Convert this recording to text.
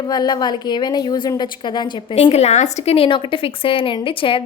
వల్ల వాళ్ళకి ఏవైనా యూజ్ ఉండొచ్చు కదా అని చెప్పేసి. ఇంకా లాస్ట్కి నేను ఒకటి ఫిక్స్ అయ్యానండి.